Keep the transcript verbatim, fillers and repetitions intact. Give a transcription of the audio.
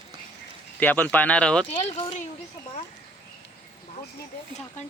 ते आपण पाहणार आहोत. तेल गौरी एवढी. झाकण.